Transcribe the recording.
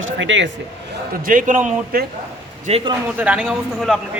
ফেটে গেছে। তো যে কোনো মুহূর্তে রানিং অবস্থা হলো আপনি।